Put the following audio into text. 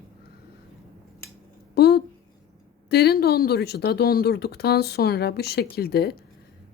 Bu derin dondurucuda dondurduktan sonra bu şekilde.